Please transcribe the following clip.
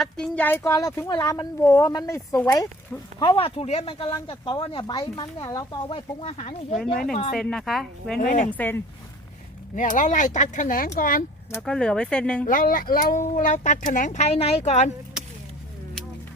ตัดกิ่งใหญ่ก่อนแล้วถึงเวลามันโหวมันไม่สวย เพราะว่าทุเรียนมันกำลังจะโตเนี่ยใบมันเนี่ยเราต่อไว้ปรุงอาหารให้เยอะๆ เว้นไว้1 เซนนะคะ เว้นไว้1 เซน เนี่ยเราไล่ตัดแขนงก่อน แล้วก็เหลือไว้เซนหนึ่ง เราตัดแขนงภายในก่อน